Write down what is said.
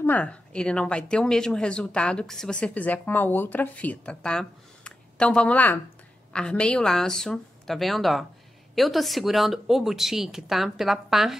Armar. Ele não vai ter o mesmo resultado que se você fizer com uma outra fita, tá? Então, vamos lá? Armei o laço, tá vendo, ó? Eu tô segurando o boutique, tá? Pela parte